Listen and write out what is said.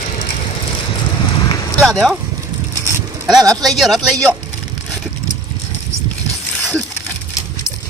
દે હો. અરે રથ લઈ ગયો, રથ લઈ ગયો.